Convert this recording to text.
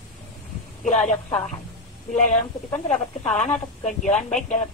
Bila ada kesalahan. Bila dalam kutipan terdapat kesalahan atau keganjilan baik dalam